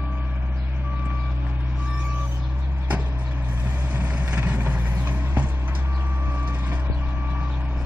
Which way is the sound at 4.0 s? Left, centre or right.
Right.